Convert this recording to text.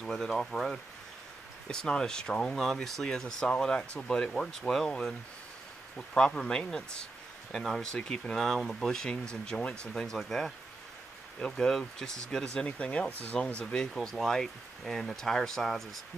With it off-road. It's not as strong, obviously, as a solid axle, but it works well, and with proper maintenance and obviously keeping an eye on the bushings and joints and things like that, it'll go just as good as anything else as long as the vehicle's light and the tire size is.